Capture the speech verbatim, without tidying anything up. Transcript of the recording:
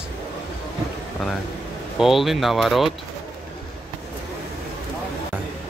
Mana полный наворот.